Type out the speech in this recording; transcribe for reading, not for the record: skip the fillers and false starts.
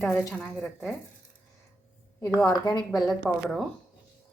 ಆದರೆ ಚೆನ್ನಾಗಿರುತ್ತೆ. ಇದು ಆರ್ಗ್ಯಾನಿಕ್ ಬೆಲ್ಲದ ಪೌಡ್ರು.